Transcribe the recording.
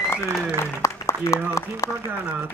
是野号金发卡拿。